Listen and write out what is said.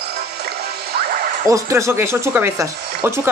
¡Ostras! ¿Eso qué es? 8 cabezas. 8.